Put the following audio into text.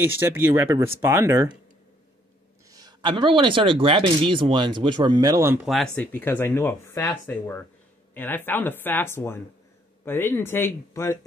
HW Rapid Responder. I remember when I started grabbing these ones, which were metal and plastic, because I knew how fast they were. And I found a fast one. But it didn't take but.